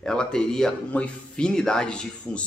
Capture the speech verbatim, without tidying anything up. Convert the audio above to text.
Ela teria uma infinidade de funções.